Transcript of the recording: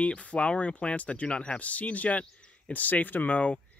Flowering plants that do not have seeds yet, it's safe to mow.